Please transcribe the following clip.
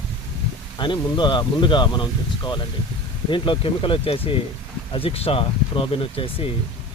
అని ముందుగా మనం తెలుసుకోవాలండి. దీంట్లో కెమికల్ వచ్చేసి అజిక్సా ప్రోబిన్ వచ్చేసి.